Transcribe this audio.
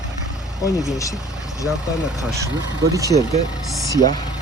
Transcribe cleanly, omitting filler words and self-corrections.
17 inçlik jantlarla karşılıyor. Body de siyah.